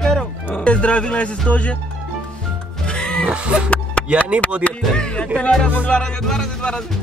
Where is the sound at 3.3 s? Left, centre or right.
Right.